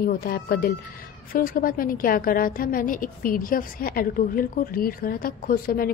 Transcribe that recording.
होता है आपका दिल। फिर उसके बाद मैंने क्या करा था, मैंने एक PDF से एडिटोरियल को रीड करा था खुद से। मैंने।